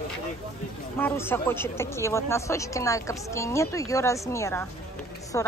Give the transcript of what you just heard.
Маруся хочет такие вот носочки найковские. Нету ее размера.